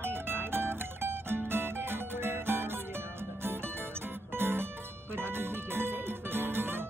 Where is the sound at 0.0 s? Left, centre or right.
Right.